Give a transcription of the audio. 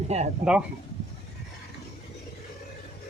Ntau.